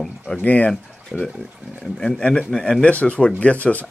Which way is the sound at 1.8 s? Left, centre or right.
Centre.